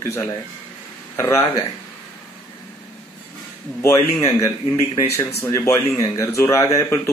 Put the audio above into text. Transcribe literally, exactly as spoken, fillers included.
झालाय. राग आहे, बॉइलिंग अँगर, इंडिग्नेशन म्हणजे बॉइलिंग अँगर, जो राग आहे पण तो.